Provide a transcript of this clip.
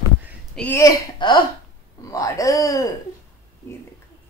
ये मॉडल, ये देखो।